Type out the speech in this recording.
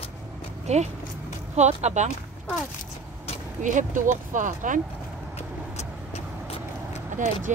Okay. Hot, abang. Hot. We have to walk far, kan? Ada.